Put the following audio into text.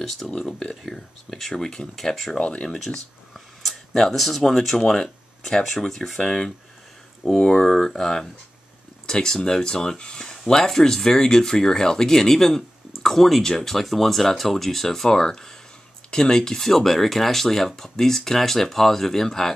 Just a little bit here. Let's make sure we can capture all the images. Now, this is one that you'll want to capture with your phone or take some notes on. Laughter is very good for your health. Again, even corny jokes like the ones that I've told you so far can make you feel better. It can actually have these can actually have positive impact.